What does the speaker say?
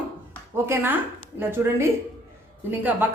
ఓకేనా? ఇలా చూడండి, దీన్ని ఇంకా.